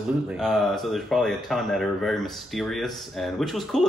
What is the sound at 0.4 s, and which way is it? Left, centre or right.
Speech, centre.